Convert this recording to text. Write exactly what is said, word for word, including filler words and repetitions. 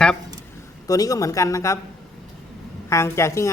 ครับ ตัวนี้ก็เหมือนกันนะครับ ห่างจากที่งาน